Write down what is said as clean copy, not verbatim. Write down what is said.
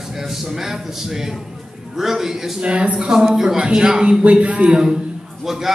As Samantha said, really, it's time for us Last call for to do our Kaylee job. Whitfield. What God